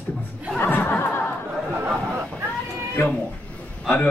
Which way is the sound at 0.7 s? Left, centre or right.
Left.